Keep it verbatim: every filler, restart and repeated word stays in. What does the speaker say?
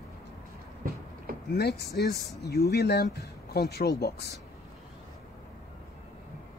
Next is U V lamp control box.